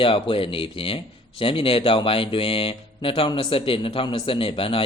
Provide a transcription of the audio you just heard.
အဖွဲ့အနေဖြင့် ရှမ်းပြည်နယ်တောင်ပိုင်းတွင် 2021-2022 ဘဏ္ဍာ